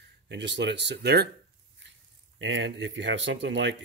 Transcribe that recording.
And just let it sit there. And if you have something like